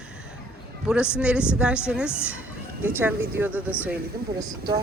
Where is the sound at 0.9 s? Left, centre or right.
Centre.